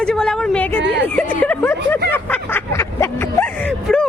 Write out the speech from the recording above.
বলে আমার মেয়েকে দিয়ে দিয়েছে।